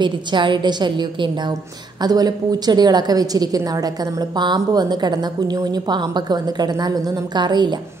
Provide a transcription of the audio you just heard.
പെരിച്ചാഴിയുടെ ശല്യമൊക്കെ ഉണ്ടാവും. അതുപോലെ പൂച്ചെടികളൊക്കെ വെച്ചിരിക്കുന്ന അവിടെയൊക്കെ നമ്മൾ പാമ്പ് വന്ന് കിടന്ന, കുഞ്ഞു കുഞ്ഞു പാമ്പൊക്കെ വന്ന് കിടന്നാലൊന്നും നമുക്കറിയില്ല.